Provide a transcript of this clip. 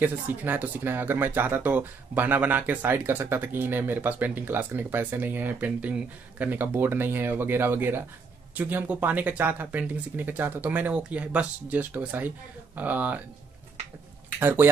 से सीखना है तो सीखना है। अगर मैं चाहता तो बहाना बना के साइड कर सकता था कि नहीं मेरे पास पेंटिंग क्लास करने के पैसे नहीं है, पेंटिंग करने का बोर्ड नहीं है वगैरह वगैरह। क्योंकि हमको पाने का चाह था, पेंटिंग सीखने का चाह था, तो मैंने वो किया है, बस जस्ट वैसा ही। अगर कोई।